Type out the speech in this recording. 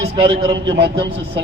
इस कार्यक्रम के माध्यम से।